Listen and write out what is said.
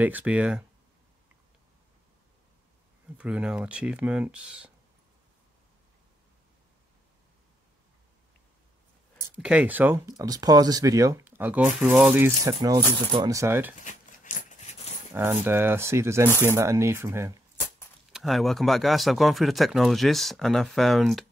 Shakespeare, Brunel achievements. Okay, so I'll just pause this video. I'll go through all these technologies I've got on the side and see if there's anything that I need from here. Hi, welcome back guys. So I've gone through the technologies and I've found